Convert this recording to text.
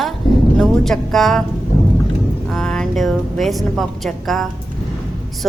నువ్వు చెక్క అండ్ వేసిన పప్పు చెక్క. సో.